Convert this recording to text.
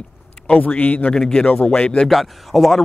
overeat and they're going to get overweight. They've got a lot of